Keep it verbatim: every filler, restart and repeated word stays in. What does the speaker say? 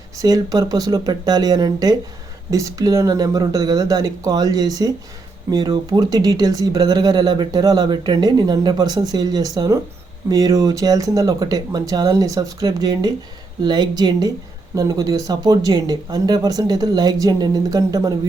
Sale పర్పస్లో పెట్టాలి అని అంటే డిస్ప్లేలో నా నెంబర్ ఉంటుంది కదా, దానికి కాల్ చేసి మీరు పూర్తి డీటెయిల్స్ ఈ బ్రదర్ గారు ఎలా పెట్టారో అలా పెట్టండి. నేను hundred percent sale చేస్తాను. మీరు చేయాల్సిందల్లా ఒకటే, మన ఛానల్ని సబ్స్క్రైబ్ చేయండి, లైక్ చేయండి, నన్ను కొద్దిగా సపోర్ట్ చేయండి. హండ్రెడ్ పర్సెంట్ అయితే లైక్ చేయండి అండి, ఎందుకంటే మన.